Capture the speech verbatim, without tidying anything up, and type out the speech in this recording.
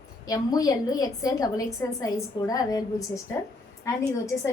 M L X L double X L size కూడా available sister. And ఇది వచ్చేసరికి.